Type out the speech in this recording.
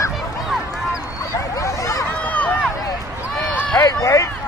Hey, wait.